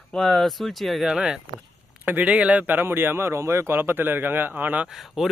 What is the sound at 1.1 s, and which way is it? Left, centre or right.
Speech, centre.